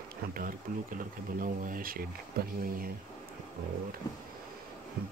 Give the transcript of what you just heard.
Dark blue colour का बना हुआ है, शेड बनी हुई है और।